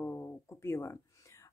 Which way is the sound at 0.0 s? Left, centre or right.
Left.